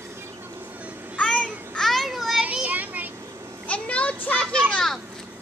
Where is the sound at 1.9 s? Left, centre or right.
Centre.